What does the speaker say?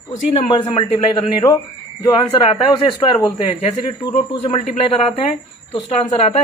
उसी नंबर से मल्टीप्लाई करने रो जो आंसर आता है उसे स्क्वायर बोलते हैं। जैसे कि 2 को 2 से मल्टीप्लाई कराते हैं तो उसका आंसर आता है।